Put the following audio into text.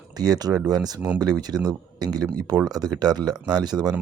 Theatre advance മുമ്പ് ലഭിച്ചിരുന്നു എങ്കിലും ഇപ്പോൾ അത് കിട്ടാറില്ല. 4%